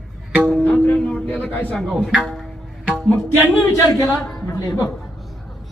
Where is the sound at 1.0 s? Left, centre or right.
Centre.